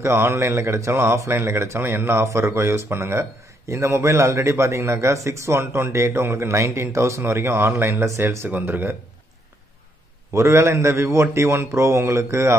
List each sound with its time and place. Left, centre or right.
0.0 s speech: right
8.0 s speech: right
8.5 s speech: right
10.3 s speech: right